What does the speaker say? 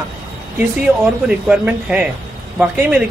किसी और को रिक्वायरमेंट है, वाकई में।